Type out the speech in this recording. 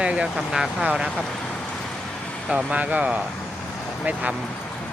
รกเราทำนาข้าวนะครับ ต่อมาก็ ไม่ทำ